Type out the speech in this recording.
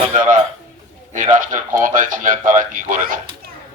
যারা এই রাষ্ট্রের ক্ষমতায় ছিলেন তারা কি করেছে।